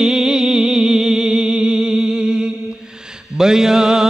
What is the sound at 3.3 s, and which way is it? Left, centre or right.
Mantra, centre.